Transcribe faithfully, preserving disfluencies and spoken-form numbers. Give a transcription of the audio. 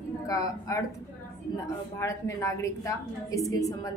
का अर्थ, भारत में नागरिकता, इसके संबंध।